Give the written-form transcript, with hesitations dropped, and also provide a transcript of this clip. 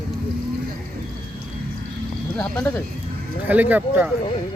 Helicopter.